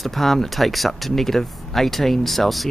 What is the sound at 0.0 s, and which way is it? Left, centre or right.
Speech, centre.